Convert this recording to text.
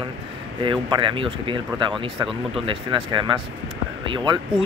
Un par de amigos que tiene el protagonista con un montón de escenas que además igual.